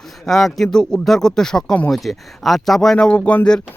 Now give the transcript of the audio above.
কিন্তু উদ্ধার করতে সক্ষম হয়েছে। আর চাঁপাইনবাবগঞ্জের